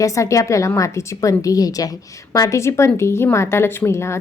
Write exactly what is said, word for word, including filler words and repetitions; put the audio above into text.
त्यासाठी आपल्याला मातीची पंती घ्यायची आहे. मातीची पंती ही माता लक्ष्मीला.